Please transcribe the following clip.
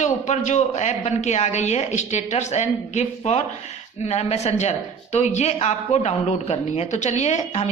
ऊपर जो ऐप बन के आ गई है status and gift for Messenger, तो ये आपको डाउनलोड करनी है। तो चलिए हम।